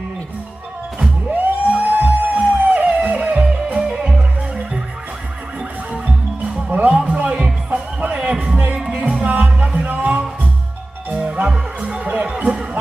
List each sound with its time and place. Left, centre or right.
0.9 s music: centre
1.3 s music: right
3.3 s music: centre
6.0 s music: right
12.4 s a sound: right